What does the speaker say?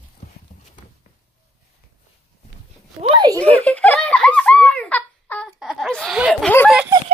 What? What? I swear. What?